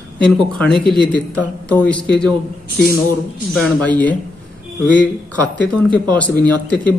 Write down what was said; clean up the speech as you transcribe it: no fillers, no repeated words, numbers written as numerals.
इनको खाने के लिए देता तो इसके जो तीन और बहन भाई है वे खाते तो उनके पास भी नहीं आते थे।